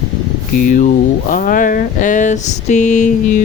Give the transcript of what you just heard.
Q, R, S, T,